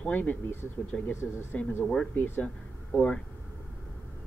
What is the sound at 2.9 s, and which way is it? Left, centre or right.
Speech, centre.